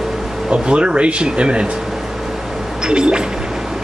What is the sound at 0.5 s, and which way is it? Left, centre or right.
Speech, right.